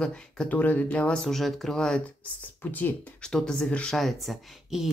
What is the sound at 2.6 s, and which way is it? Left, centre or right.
Speech, left.